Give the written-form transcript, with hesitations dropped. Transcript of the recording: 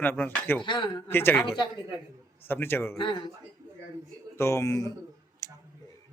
আপনার কেউ? হ্যাঁ। আমি কে চাকরি করে? চাকরি করি। আপনি চাকরি করেন? হ্যাঁ। তো।